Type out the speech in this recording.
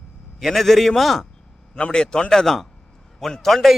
என்ன தெரியுமா? நம்முடைய தொண்டை தான். உன் தொண்டை.